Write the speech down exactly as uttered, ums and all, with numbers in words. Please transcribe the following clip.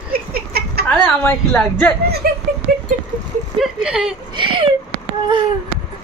আরে আমায় কি লাগছে?